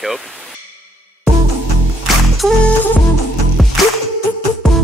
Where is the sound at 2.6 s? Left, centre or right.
Left.